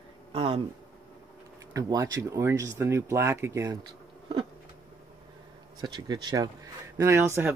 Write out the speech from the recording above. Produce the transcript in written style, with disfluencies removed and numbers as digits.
I'm watching Orange is the New Black again. Such a good show. Then I also have